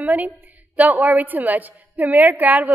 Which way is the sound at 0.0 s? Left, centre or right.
Right.